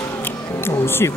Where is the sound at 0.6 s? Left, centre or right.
Left.